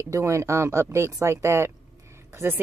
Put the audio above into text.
Doing updates like that, because it